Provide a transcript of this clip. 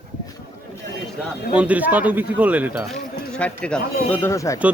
29। কত বিক্রি করলেন এটা? 60 টাকা, 1460।